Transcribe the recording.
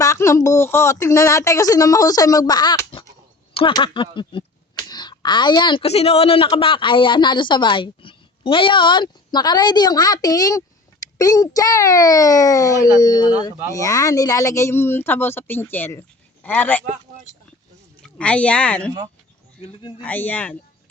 Baak ng buko. Tingnan natin kung sino mahusay magbaak. Ayan, kung sino uno nakabaak, ayan, halos sabay. Ngayon, nakaready yung ating pinchel. Ayan, ilalagay yung sabaw sa pinchel. Ere. Ayan. Ayan.